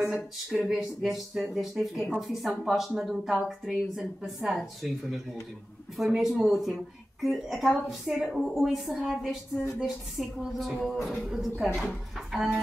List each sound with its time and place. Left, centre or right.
0.0 s speech: centre
12.3 s music: centre